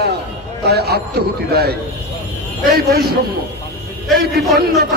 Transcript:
তাই আত্মহুতি দেয়। এই বৈষম্য, এই বিপন্নতা।